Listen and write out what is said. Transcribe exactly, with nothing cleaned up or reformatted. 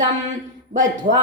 ബദ്ധ്വാ.